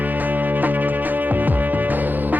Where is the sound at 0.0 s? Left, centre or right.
Right.